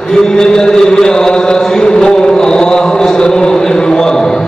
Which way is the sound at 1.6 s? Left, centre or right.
Left.